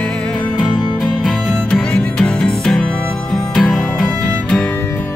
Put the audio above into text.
Baby, be simple.